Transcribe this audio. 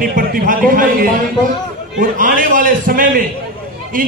प्रतिभा दिखाएंगे और आने वाले समय में।